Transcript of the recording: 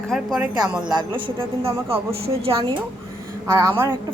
দেখার পরে কেমন লাগলো সেটা কিন্তু আমাকে অবশ্যই জানিও। আর আমার একটা